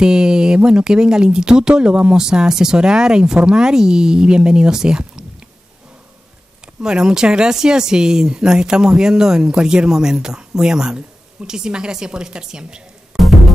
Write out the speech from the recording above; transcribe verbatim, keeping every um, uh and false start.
Bueno, que venga al instituto, lo vamos a asesorar, a informar y bienvenido sea. Bueno, muchas gracias y nos estamos viendo en cualquier momento. Muy amable. Muchísimas gracias por estar siempre.